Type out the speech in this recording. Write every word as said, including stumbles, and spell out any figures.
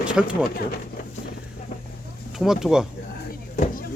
찰토마토. 토마토가.